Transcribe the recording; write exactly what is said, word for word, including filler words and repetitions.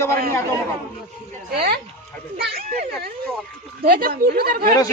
পারেনি এত মোটা। পুটুদের ঘরে।